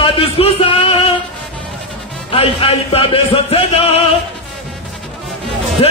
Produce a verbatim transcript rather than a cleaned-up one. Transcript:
Discusa. Ay ay babesa tena.